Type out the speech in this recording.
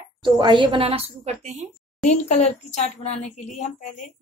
तो आइए बनाना शुरू करते हैं। ग्रीन कलर की चाट बनाने के लिए हम पहले